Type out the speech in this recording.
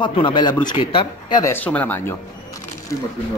Fatto una bella bruschetta e adesso me la mangio.